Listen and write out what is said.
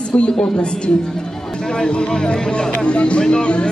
Області.